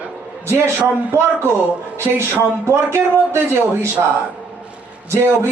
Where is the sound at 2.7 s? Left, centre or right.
Right.